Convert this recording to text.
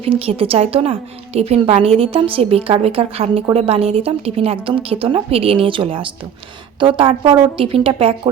Tiffin খেতে চাইতো না, টিফিন বানিয়ে দিতাম, সে বেকার বেকার খাটনি করে বানিয়ে দিতাম, টিফিন একদম খেত না, ফিরিয়ে নিয়ে চলে আসতো। তো তারপর ওর টিফিনটা প্যাক করে।